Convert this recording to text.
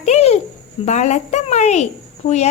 பலத்த மழை, புயல்.